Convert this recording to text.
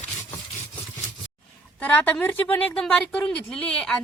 तर आता मिरची पण एकदम बारीक करून घेतलेली आहे आणि.